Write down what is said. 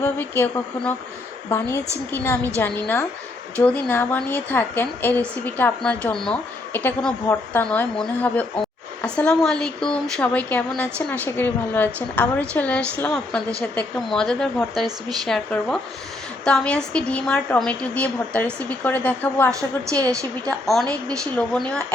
এভাবে কেউ কখনো বানিয়েছেন কি না আমি জানি না। যদি না বানিয়ে থাকেন, এই রেসিপিটা আপনার জন্য। এটা কোনো ভর্তা নয়, মনে হবে। আসসালামু আলাইকুম, সবাই কেমন আছেন? আশা করি ভালো আছেন। আবারও চলে আসলাম আপনাদের সাথে একটা মজাদার ভর্তা রেসিপি শেয়ার করব। তো আমি আজকে ডিম আর টমেটো দিয়ে ভর্তা রেসিপি করে দেখাবো। আশা করছি এই রেসিপিটা অনেক বেশি লোভনীয়।